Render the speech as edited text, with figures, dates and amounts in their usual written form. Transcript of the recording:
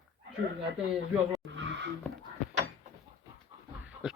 Шу, ата, зоз.